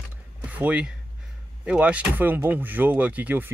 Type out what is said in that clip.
Eu acho que foi um bom jogo aqui que eu fiz.